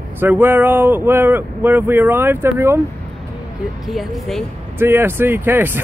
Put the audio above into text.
So where have we arrived, everyone? TFC. TFC, KFC.